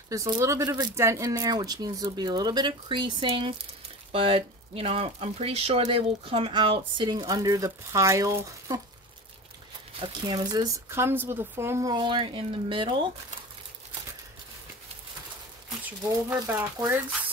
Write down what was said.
There's a little bit of a dent in there, which means there'll be a little bit of creasing, but you know, I'm pretty sure they will come out sitting under the pile of canvases. Comes with a foam roller in the middle. Let's roll her backwards.